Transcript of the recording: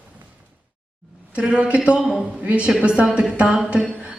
3 роки тому він ще писав диктанти.